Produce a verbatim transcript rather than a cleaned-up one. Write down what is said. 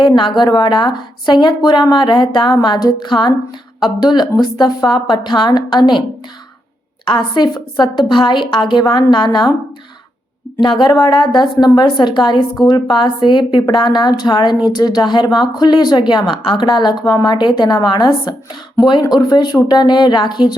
નાગરવાડા સૈયદપુરામાં રહેતા માજિદ ખાન, અબ્દુલ મુસ્તફા પઠાણ અને આસિફ સતભાઈ આગેવાન નાના નાગરવાડા દસ નંબર સરકારી સ્કૂલ પાસે પીપળાના ઝાડ નીચે જાહેરમાં ખુલ્લી જગ્યામાં આંકડા લખવા માટે તેના માણસ મોઇન ઉર્ફે શૂટરને રાખી.